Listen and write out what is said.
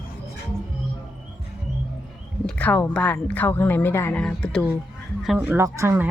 เข้าบ้านเข้าข้างในไม่ได้นะคะ ประตูข้างล็อกข้างใน